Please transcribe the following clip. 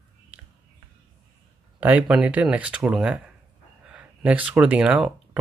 Type பண்ணிவிட்டு next கொடுங்க. Next கொடுத்தீங்கன்னா.